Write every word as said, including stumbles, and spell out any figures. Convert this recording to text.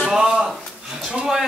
아, 정말.